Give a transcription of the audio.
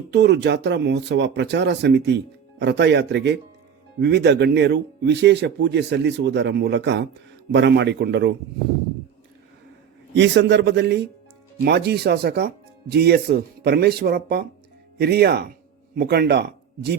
ಸುತ್ತೂರು ಜಾತ್ರಾ ಮಹೋತ್ಸವ ಪ್ರಚಾರ ಸಮಿತಿ ರಥಯಾತ್ರೆಗೆ ವಿವಿಧ ಗಣ್ಯರು ವಿಶೇಷ ಪೂಜೆ ಸಲ್ಲಿಸುವುದರ ಮೂಲಕ ಬರಮಾಡಿಕೊಂಡರು. ಈ ಸಂದರ್ಭದಲ್ಲಿ ಮಾಜಿ ಶಾಸಕ ಜಿಎಸ್ ಪರಮೇಶ್ವರಪ್ಪ, ಹಿರಿಯ ಮುಖಂಡ ಜಿ.